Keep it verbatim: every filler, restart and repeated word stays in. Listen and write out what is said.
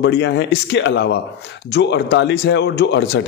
बढ़िया है। इसके अलावा जो अड़तालीस है और जो अड़सठ।